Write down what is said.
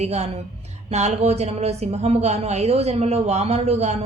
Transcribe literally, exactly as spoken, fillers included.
గాను, నాలుగవ జన్మలో సింహముగాను, ఐదవ జన్మలో వామనుడుగాను.